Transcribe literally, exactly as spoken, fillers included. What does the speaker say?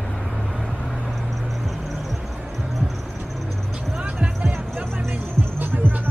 No, gracias a Dios,